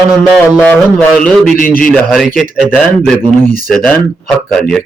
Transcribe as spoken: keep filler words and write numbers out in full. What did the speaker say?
Anında Allah'ın varlığı bilinciyle hareket eden ve bunu hisseden hakkal.